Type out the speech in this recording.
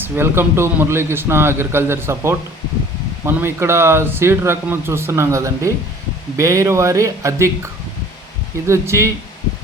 Welcome to Muralikrishna agriculture support. మనం ఇక్కడ seed రకం చూస్తున్నాం కదండి, బేయర్ వారి అధిక్. ఇది వచ్చి